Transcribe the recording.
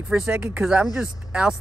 For a second, because I'm just out.